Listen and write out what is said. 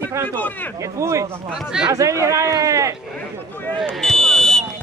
Frantu, je tvůj! Na zemi hraje!